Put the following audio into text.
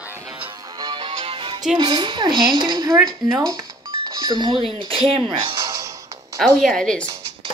James, isn't your hand getting hurt? Nope. From holding the camera. Oh yeah, it is.